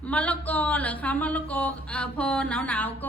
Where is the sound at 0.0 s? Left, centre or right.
Centre.